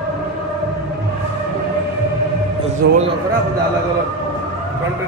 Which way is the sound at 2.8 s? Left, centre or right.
Right.